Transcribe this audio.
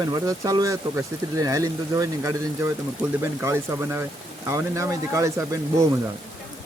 વરસાદ ચાલુ હોય તો કઈ છત્રી લઈને હાલીને તો જવાય નહીં, ગાડી લઈને જવાય. તો કુલદીપબેન કાળી સા બનાવે. આવને નામેથી કાળી સા પીને બહુ મજા આવે.